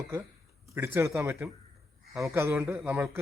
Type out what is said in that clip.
നമുക്ക് പിടിച്ചു നിർത്താൻ പറ്റും. നമുക്കതുകൊണ്ട് നമ്മൾക്ക്.